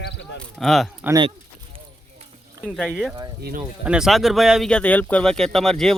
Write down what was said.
હા, અને થાય છે. અને સાગરભાઈ આવી ગયા તો હેલ્પ કરવા કે તમારે જે.